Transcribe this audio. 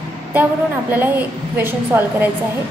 त्यावरून आपल्याला हे equation solve करायचं आहे.